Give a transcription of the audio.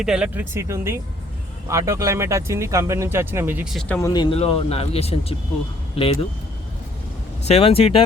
Electric seat ఉంది. Auto climate వచ్చింది. Company నుంచి వచ్చిన మ్యూజిక్ సిస్టమ్ ఉంది. ఇందులో నావిగేషన్ చిప్ లేదు. 7 సీటర్.